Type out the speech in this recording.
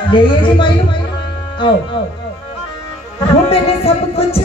ले जी माई आओ। मैंने सब कुछ।